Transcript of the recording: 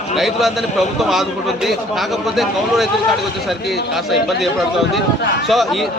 రైతులందరినీ ప్రభుత్వం ఆదుకుంటుంది. కాకపోతే కౌలు రైతుల కాడికి వచ్చేసరికి కాస్త ఇబ్బంది ఏర్పడుతుంది. సో ఈ